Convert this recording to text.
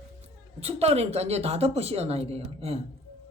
춥다 그러니까 이제 다 덮어 씌워놔야 돼요. 예.